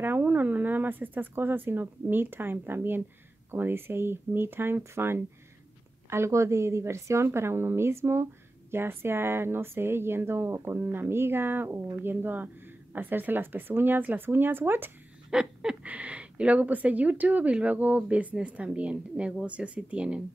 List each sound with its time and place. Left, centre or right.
0.0 s speech: right
15.3 s a woman's voice: centre